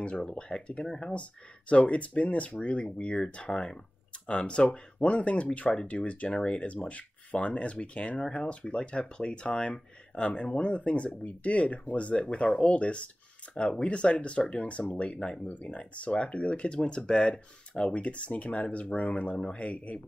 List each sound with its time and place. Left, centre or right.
0.0 s speech: left
1.7 s speech: left